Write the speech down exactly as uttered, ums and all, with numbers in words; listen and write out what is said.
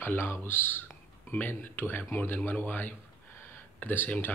Allows men to have more than one wife. At the same time.